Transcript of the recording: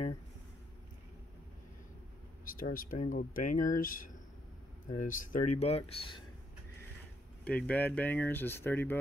Star Spangled Bangerz, that is 30 bucks. Big Bad Bangers is 30 bucks.